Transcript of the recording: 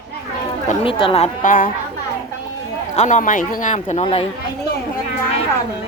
มันมีตลาดปลา เอาหน่อไม้คืองามแต่หน่อไร อันนี้เฮ็ดงานค่ะนี่